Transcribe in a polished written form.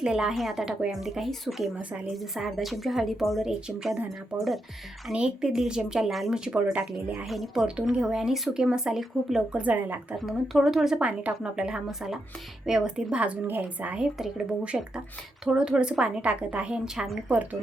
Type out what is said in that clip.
घेतलेला आहे. आता टाकूया यामध्ये काही सुके मसाले, जसं अर्धा चमचा हळदी पावडर, 1 चमचा धना पावडर आणि 1 ते 1.5 चमचा लाल मिरची पावडर टाकलेले आहे आणि परतून घेऊया. आणि सुके मसाले खूप लवकर जळायला लागतात, म्हणून थोडं थोडंसं पाणी टाकून आपल्याला हा मसाला व्यवस्थित भाजून घ्यायचा आहे. तर इकडे बघू शकता, थोडं थोडंसं पाणी टाकत आहे आणि छान मी परतून.